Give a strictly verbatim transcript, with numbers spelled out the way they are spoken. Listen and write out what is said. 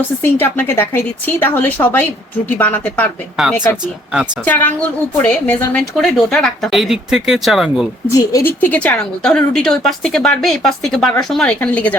প্রসেসিংটা আপনাকে দেখাই দিচ্ছি, তাহলে সবাই রুটি বানাতে পারবে মেকার দিয়ে। আচ্ছা। চার আঙ্গুল উপরে মেজারমেন্ট করে ডোটা রাখতে হবে। এই দিক থেকে চার আঙ্গুল। জি, এদিক থেকে চার আঙ্গুল, তাহলে রুটিটা ওই পাশ থেকে বাড়বে, এই পাশ থেকে বাড়ার সময় এখানে লেগে যাবে।